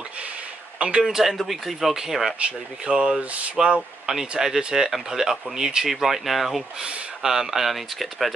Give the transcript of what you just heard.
I'm going to end the weekly vlog here actually because, well, I need to edit it and put it up on YouTube right now, and I need to get to bed.